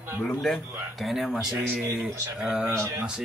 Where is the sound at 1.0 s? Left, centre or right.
Centre.